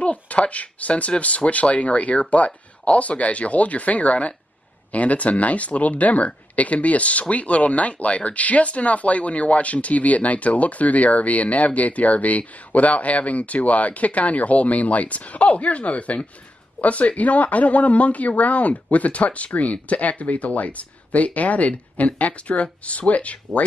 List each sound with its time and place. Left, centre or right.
0.0 s speech: left